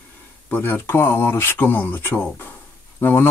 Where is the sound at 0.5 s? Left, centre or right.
Left.